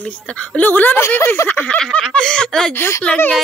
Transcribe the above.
Bista. Wala, wala na, baby. Ala, joke lang, guys.